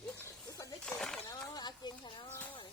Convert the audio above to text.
คนได้เก่งแท้เนาะ อาเก่งแท้เนาะ